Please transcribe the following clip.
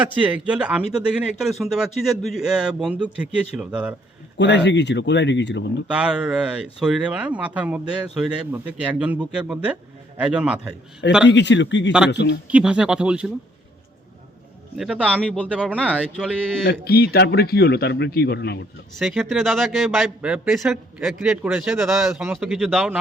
পাচ্ছি অ্যাকচুয়ালি, আমি তো দেখিনি, অ্যাকচুয়ালি শুনতে পাচ্ছি যে দুই বন্দুক ঠেকিয়েছিল দাদার। কোথায় ঠেকিয়েছিল? কোথায় ঠেকিয়েছিল বন্ধু? তার শরীরে, মানে মাথার মধ্যে, শরীরের মধ্যে, কি একজন বুকের মধ্যে, একজন মাথায়। আচ্ছা, কি কি ছিল? কি কি ছিল তারা কি সঙ্গে? কি ভাষায় কথা বলছিল? এটা তো আমি বলতে পারবো না অ্যাকচুয়ালি। না, কি তারপরে কি হলো? তারপরে কি ঘটনা ঘটলো? সেক্ষেত্রে দাদাকে by pressure create করেছে, দাদা সমস্ত কিছু দাও না।